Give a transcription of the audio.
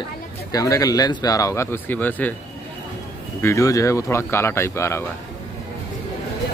कैमरे के लेंस पे आ रहा होगा तो उसकी वजह से वीडियो जो है वो थोड़ा काला टाइप का आ रहा होगा।